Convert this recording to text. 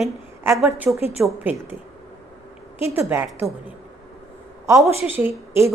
একবার চোখে চোখ ফেলতে, কিন্তু ব্যর্থ হলেন। অবশেষে।